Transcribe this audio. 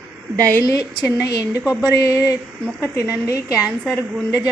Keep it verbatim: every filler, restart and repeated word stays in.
Daily చిన్న ఎండు కొబ్బరి ముక్క తినండి. క్యాన్సర్, గుండె.